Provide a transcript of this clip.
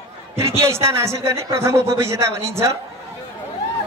तृतीय स्थान हासिल गर्ने प्रथम उपविजेता भनिन्छ।